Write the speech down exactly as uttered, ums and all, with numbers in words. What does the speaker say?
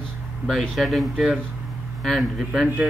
by shedding tears and repented.